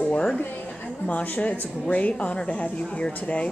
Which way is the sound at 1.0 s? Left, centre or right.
Left.